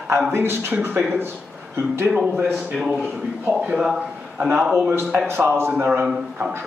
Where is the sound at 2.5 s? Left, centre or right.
Centre.